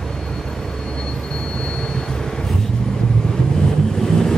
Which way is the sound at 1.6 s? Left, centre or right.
Left.